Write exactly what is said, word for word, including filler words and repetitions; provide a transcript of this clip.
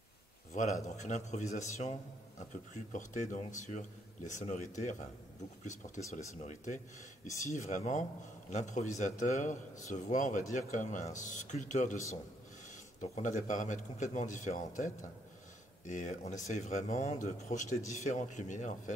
Voilà, donc une improvisation un peu plus portée donc sur les sonorités, enfin beaucoup plus portée sur les sonorités. Ici, vraiment, l'improvisateur se voit, on va dire, comme un sculpteur de son. Donc on a des paramètres complètement différents en tête et on essaye vraiment de projeter différentes lumières en fait.